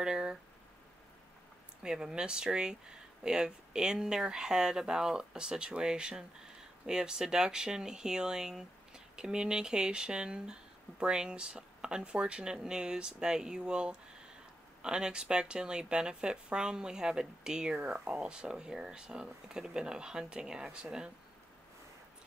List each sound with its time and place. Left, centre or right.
0.0 s speech: centre
1.8 s speech: centre